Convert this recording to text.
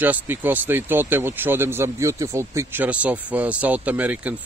Just because they thought they would show them some beautiful pictures of South American.